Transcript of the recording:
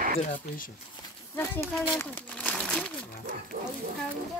Hapo isho.